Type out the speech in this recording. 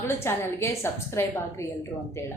ಚಾನಲ್ಗೆ ಸಬ್ಸ್ಕ್ರೈಬ್ ಆಗ್ರಿ ಎಲ್ಲರೂ ಅಂತೇಳ.